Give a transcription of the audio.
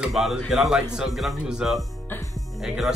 About us. Get our likes up, get our views up, and get our